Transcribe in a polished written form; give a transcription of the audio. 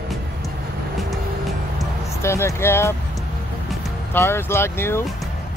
Standard cab, tires like new.